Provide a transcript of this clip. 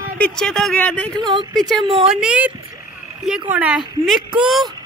पीछे तो गया, देख लो पीछे मोनित, ये कौन है, निक्कू।